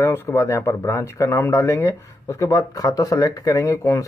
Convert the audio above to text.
उसके बाद यहाँ पर ब्रांच का नाम डालेंगे। उसके बाद खाता सेलेक्ट करेंगे कौन।